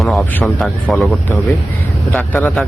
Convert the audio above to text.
Option তাকে follow করতে হবে। তো ডাক্তাররা তাকে